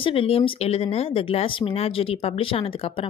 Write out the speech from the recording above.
Williams எழுதின த class மினாஜரி publish ஆனதுக்கு அப்புறம்.